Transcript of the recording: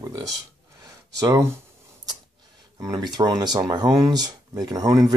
With this. So I'm going to be throwing this on my hones, making a honing